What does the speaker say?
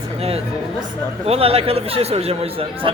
Evet. Zorundasın arkadaş. Onunla alakalı bir şey soracağım o yüzden. Sen